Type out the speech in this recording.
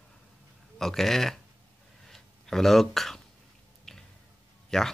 Okay, have a look. Yeah.